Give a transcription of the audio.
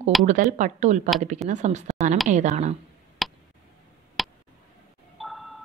കൂടുതൽ പട്ട് ഉൽപ്പാദിപ്പിക്കുന്ന സംസ്ഥാനം ഏതാണ്?